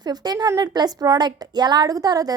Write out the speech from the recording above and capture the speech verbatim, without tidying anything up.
Fifteen hundred plus product ఎలా అడుగుతారో.